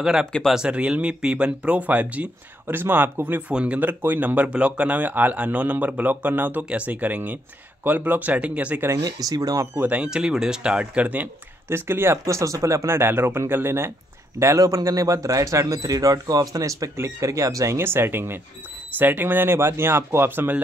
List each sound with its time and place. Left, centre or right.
0.0 s speech: centre
9.0 s speech: right
9.8 s speech: centre
11.7 s speech: right
14.8 s speech: right
17.7 s speech: right